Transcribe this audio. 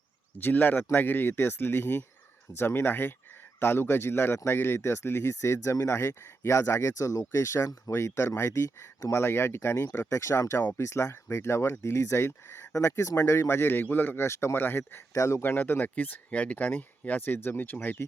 जिल्हा रत्नागिरी येथे असलेली ही जमीन आहे. तालुका जिल्हा रत्नागिरी येथे असलेली ही शेत जमीन आहे. या जागेचं लोकेशन व इतर माहिती तुम्हाला या ठिकाणी प्रत्यक्ष आमच्या ऑफिसला भेटल्यावर दिली जाईल. तर नक्कीच मंडळी, माझे रेग्युलर कस्टमर आहेत त्या लोकांना तर नक्कीच या ठिकाणी या शेत जमिनीची माहिती.